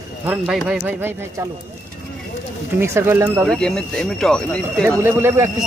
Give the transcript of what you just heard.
ধরেন ভাই ভাই ভাই ভাই ভাই চালু একটু মিক্সার করলাম দাদা। এমনি এমনি টক, এমনি লেবু লেবু লেবু এক পিস।